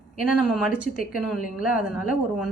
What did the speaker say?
ஏன்னா நம்ம மடித்து தைக்கணும் இல்லைங்களா, அதனால் ஒரு 1.